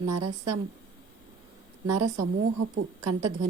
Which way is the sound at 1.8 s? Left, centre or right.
Right.